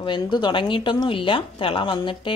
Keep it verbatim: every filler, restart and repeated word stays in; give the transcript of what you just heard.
വെന്ത് തുടങ്ങിയിട്ടൊന്നുമില്ല, തിള വന്നിട്ടേ.